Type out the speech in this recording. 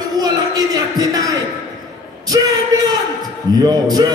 Whole in here tonight. Dre Blunt. Yo, yo.